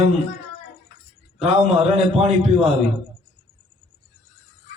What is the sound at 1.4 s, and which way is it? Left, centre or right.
A man's voice, right.